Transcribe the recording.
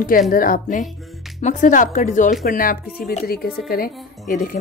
के अंदर आपने मकसद आपका डिज़ोल्व करना है, आप किसी भी तरीके से करें। ये देखें।